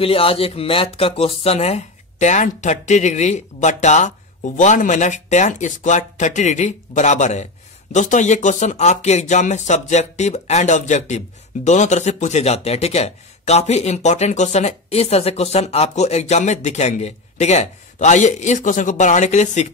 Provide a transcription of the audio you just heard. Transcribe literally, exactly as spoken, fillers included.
के लिए आज एक मैथ का क्वेश्चन है, tan thirty degree बटा one minus tan square thirty degree बराबर है। दोस्तों ये क्वेश्चन आपके एग्जाम में subjective and objective दोनों तरह से पूछे जाते हैं, ठीक है। काफी इंपॉर्टेंट क्वेश्चन है, इस तरह से क्वेश्चन आपको एग्जाम में दिखेंगे, ठीक है। तो आइए इस क्वेश्चन को बनाने के लिए सीखते।